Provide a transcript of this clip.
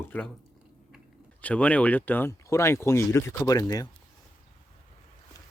먹더라고요. 저번에 올렸던 호랑이 콩이 이렇게 커버렸네요.